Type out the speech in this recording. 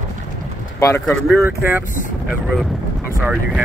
Body color mirror caps, as well as, I'm sorry, you